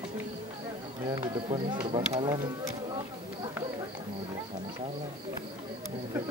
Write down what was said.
Ini yang di depan nih serba salah nih. Mau lihat sana salah. Mau lihat.